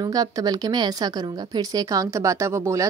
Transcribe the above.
अब तो बल्कि मैं ऐसा करूँगा। फिर से एक आंख दबाता वो बोला।